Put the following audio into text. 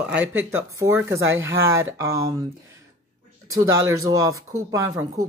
I picked up 4 because I had $2 off coupon from